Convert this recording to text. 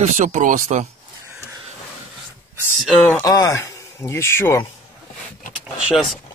Все просто. Еще. Сейчас.